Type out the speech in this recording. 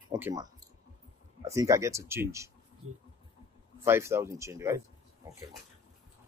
Okay, ma. I think I get to change. 5,000 change, right? Okay, ma.